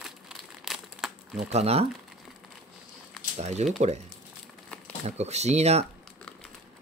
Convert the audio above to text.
のかな？大丈夫これ。なんか不思議な。